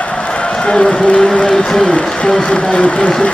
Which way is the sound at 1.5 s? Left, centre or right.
Left.